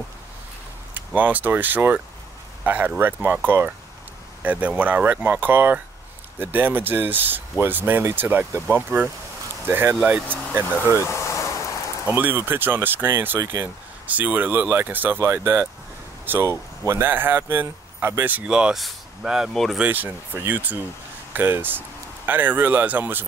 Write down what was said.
Long story short, I had wrecked my car. And then when I wrecked my car, the damages was mainly to like the bumper, the headlights, and the hood. I'm gonna leave a picture on the screen so you can see what it looked like and stuff like that. So when that happened, I basically lost mad motivation for YouTube because I didn't realize how much of